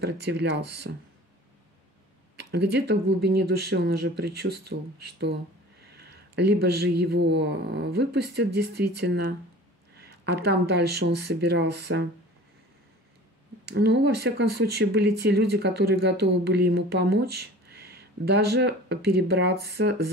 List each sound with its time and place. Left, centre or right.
0.0 s speech: right
2.3 s speech: right
6.3 s a woman's voice: right
13.7 s speech: right